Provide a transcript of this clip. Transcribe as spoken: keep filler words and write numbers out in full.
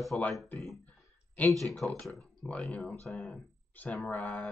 For like the ancient culture, like, you know what I'm saying, samurai.